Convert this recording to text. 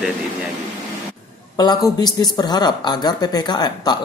Dine-in-nya gitu. Pelaku bisnis berharap agar PPKM tak